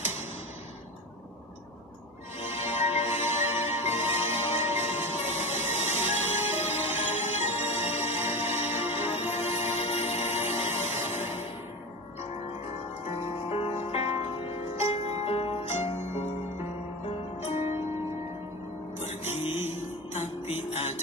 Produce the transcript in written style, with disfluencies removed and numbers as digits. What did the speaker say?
Pergi tapi ada.